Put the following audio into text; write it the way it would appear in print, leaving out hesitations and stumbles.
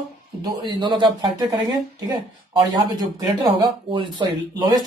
दोनों का फैक्टर करेंगे, ठीक है, और यहाँ पे जो ग्रेटर होगा वो सॉरी लोएस्ट।